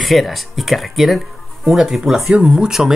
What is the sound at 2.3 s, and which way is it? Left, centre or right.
Speech, centre.